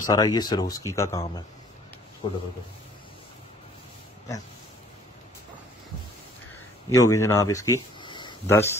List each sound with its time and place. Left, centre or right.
0.0 s speech: centre
2.2 s a man's voice: centre
6.9 s speech: centre